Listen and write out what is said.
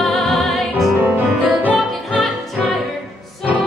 He'll walk in hot and tired, so.